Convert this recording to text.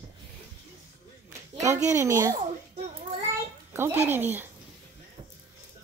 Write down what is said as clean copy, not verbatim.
Go get it, Mia. Go get it, Mia.